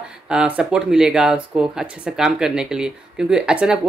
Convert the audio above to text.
Support मिलेगा उसको अच्छे से काम करने के लिए, क्योंकि अचानक।